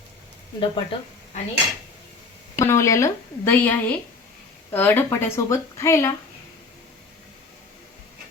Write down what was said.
धपाटं आणि बनवलेलं दही आहे धपाट्यासोबत खायला.